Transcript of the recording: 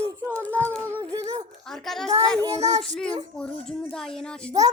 Çünkü onlar orucunu Arkadaşlar Daha yeni oruçluyum. Orucumu daha yeni açtım. Ben